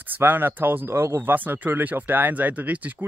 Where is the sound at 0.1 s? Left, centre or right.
Right.